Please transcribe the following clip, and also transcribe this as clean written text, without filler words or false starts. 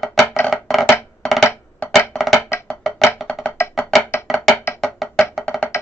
(no speech)